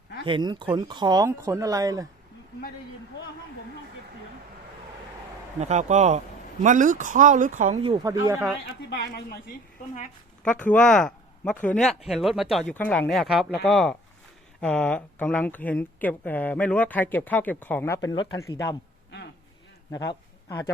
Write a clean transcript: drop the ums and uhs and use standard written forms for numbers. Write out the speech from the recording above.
เห็นขนของขนอะไรเลย ไม่ได้ยินเพราะว่าห้องผมห้องเก็บเสียง นะครับ ก็มาลื้อข้าวลื้อของอยู่พอดีอะครับ เอายังไงอธิบายมาหน่อยสิต้นฮัก ก็คือว่าเมื่อคืนเนี้ยเห็นรถมาจอดอยู่ข้างหลังเนี่ยครับ แล้วก็กำลังเห็นเก็บไม่รู้ว่าใครเก็บข้าวเก็บของนะ เป็นรถคันสีดำนะครับ อาจจะ